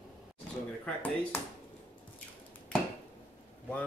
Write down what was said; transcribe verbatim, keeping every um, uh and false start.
So I'm gonna crack these. One.